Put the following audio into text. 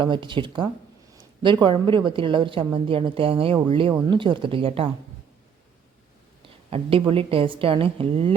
വറ്റിച്ചെടുക്കുക. ഇതൊരു കുഴമ്പ് രൂപത്തിലുള്ള ഒരു ചമ്മന്തിയാണ്. തേങ്ങയോ ഉള്ളിയോ ഒന്നും ചേർത്തിട്ടില്ല കേട്ടോ. അടിപൊളി ടേസ്റ്റാണ്.